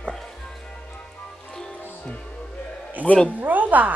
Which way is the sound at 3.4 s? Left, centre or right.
Right.